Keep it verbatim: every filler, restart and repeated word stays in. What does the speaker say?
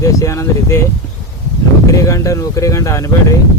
ಉದ್ದೇಶ ಏನಂದ್ರೆ ಇದೇ, ನೌಕರಿ ಗಂಡ ನೌಕರಿ ಗಂಡ ಅನ್ಬೇಡ್ರಿ.